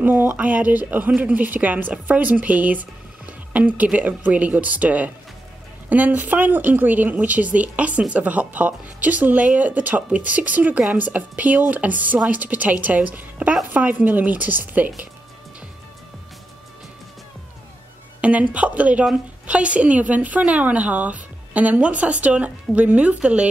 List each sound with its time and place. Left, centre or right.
0.0 s speech: right
18.2 s a woman's voice: centre